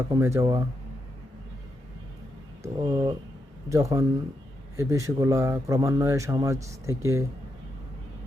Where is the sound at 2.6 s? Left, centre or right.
Centre.